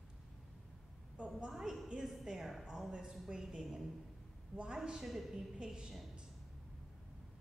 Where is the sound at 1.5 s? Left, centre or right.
Centre.